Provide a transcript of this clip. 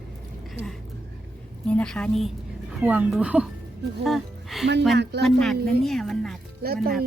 ค่ะ นี่นะคะนี่พวงดู โอ้โหมันหนักแล้ว มันหนักนะเนี่ยมันหนัก แล้วตรง มันหนัก